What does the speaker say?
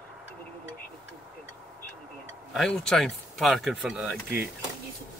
I think we'll try and park in front of that gate.